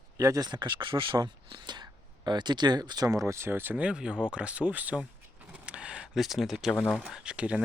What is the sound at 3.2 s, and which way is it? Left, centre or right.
Speech, right.